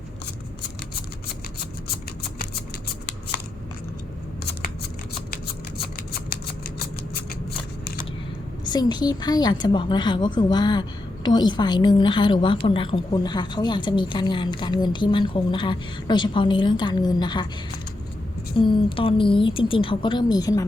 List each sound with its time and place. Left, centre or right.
6.3 s shuffling cards: left
8.6 s a woman's voice: centre
18.5 s a woman's voice: centre